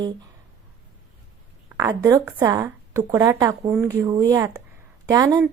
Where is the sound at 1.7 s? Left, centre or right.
Centre.